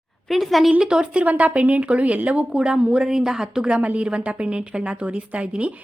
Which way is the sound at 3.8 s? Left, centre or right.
Right.